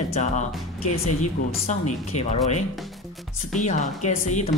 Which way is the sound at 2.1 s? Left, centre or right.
Left.